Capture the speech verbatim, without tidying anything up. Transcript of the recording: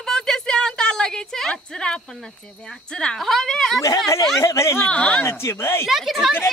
बहुते सेहनता लगै छै। अचरा पर नचेबै, अचरा। हमे उहे भेलै, उहे भेलै, नचुआ नचेबै। लेकिन हम।